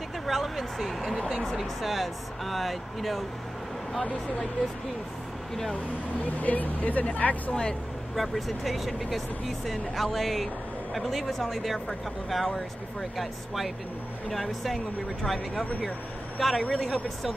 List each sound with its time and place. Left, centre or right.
0.3 s a sound: centre
1.3 s speech: centre
1.6 s speech: centre
6.2 s speech: left
8.2 s speech: centre
14.3 s a man's voice: centre